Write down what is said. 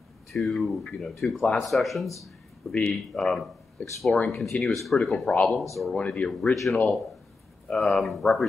Two class sessions. We'll be exploring continuous critical problems, or one of the original